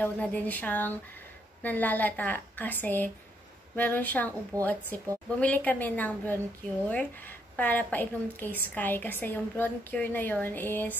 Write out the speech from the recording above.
Na din siyang nanlalata kasi meron siyang ubo at sipon. Bumili kami ng Broncure para painom kay Sky kasi yung Broncure na yon is